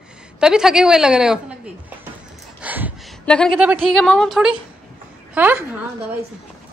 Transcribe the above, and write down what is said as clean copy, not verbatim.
तभी थके हुए लग रहे हो। लखन की तबीयत ठीक है मामा अब थोड़ी? हाँ हाँ, दवाई से।